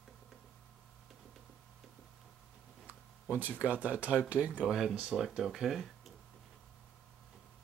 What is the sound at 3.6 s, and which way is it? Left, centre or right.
Speech, right.